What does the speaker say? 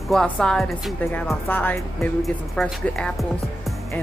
Go outside and see what they got outside. Maybe we get some fresh, good apples. And